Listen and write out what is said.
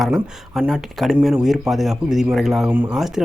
காரணம் அந்நாட்டின் கடுமையான உயிர் பாதுகாப்பு விதிமுறைகளாகும்.